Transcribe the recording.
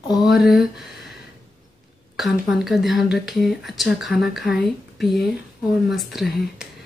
और खान पान का ध्यान रखें, अच्छा खाना खाएं, पिएं और मस्त रहें।